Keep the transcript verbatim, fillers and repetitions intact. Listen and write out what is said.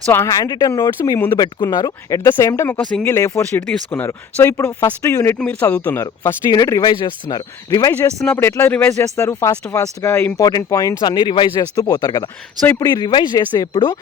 So ఆ hand written notes మీ ముందు పెట్టుకున్నారు. At the same time ఒక సింగిల్ ఏ ఫోర్ షీట్ తీసుకున్నారు. సో ఇప్పుడు ఫస్ట్ యూనిట్ మీరు చదువుతున్నారు, first unit revise చేస్తున్నారు. రివైజ్ చేస్తున్నప్పుడు ఎట్లా రివైజ్ చేస్తారు? ఫాస్ట్ ఫాస్ట్గా ఇంపార్టెంట్ పాయింట్స్ అన్ని రివైజ్ చేస్తూ పోతారు కదా. సో ఇప్పుడు ఈ రివైజ్ చేసేప్పుడు.